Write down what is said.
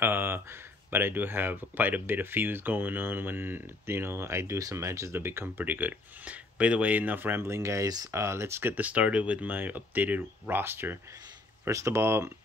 But I do have quite a bit of feuds going on when, you know, I do some matches that become pretty good. By the way, enough rambling, guys. Let's get this started with my updated roster. First of all,